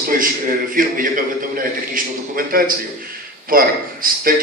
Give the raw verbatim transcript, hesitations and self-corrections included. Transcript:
Тої ж е, фірми, яка виготовляє технічну документацію, парк.